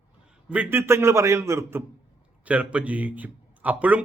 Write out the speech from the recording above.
വിഡ്ഢിത്തങ്ങൾ പറയൽ നിർത്തും, ചിലപ്പോൾ ജയിക്കും. അപ്പോഴും.